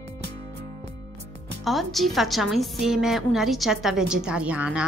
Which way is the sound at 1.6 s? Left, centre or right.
Centre.